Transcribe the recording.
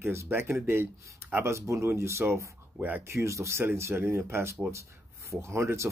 Because back in the day, Abass Bundu and yourself were accused of selling Sierra Leonean passports for hundreds of